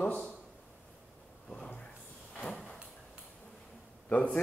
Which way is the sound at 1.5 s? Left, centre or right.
Left.